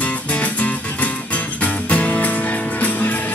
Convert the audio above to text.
(no speech)